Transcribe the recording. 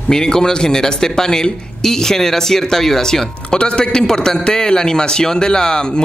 Miren cómo nos genera este panel y genera cierta vibración. Otro aspecto importante de la animación de la